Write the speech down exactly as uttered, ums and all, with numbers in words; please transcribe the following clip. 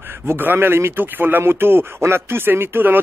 Vos grand-mères les mythos qui font de la moto. On a tous un mytho dans notre